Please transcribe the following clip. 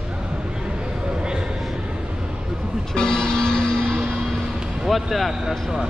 Вот так, хорошо.